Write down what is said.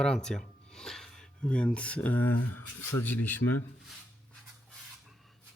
Gwarancja. Więc wsadziliśmy.